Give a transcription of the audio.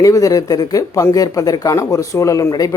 நினைவு தினத்திற்கு பங்கேற்பதற்கான ஒரு சூழலும் நடைபெற்று.